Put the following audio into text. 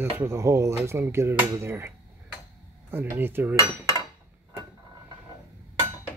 That's where the hole is. Let me get it over there underneath the rim.